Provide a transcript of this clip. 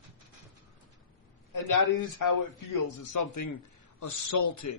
And that is how it feels, is something assaulted.